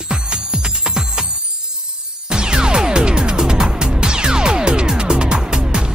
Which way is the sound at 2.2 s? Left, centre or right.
Right.